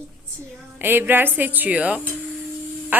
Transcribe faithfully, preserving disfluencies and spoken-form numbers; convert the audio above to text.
Ebrar seçiyor.